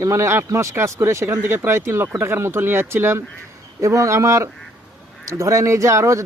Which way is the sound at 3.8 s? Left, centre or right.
Right.